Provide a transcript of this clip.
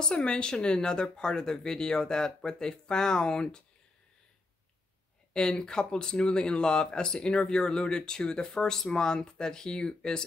Also mentioned in another part of the video that what they found in couples newly in love, as the interviewer alluded to, the first month that he is